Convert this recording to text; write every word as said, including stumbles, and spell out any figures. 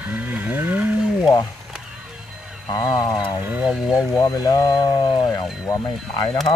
นี่วัว อ่าวัววัววัวไปเลยเอาวัวไม่ไปแล้วครับ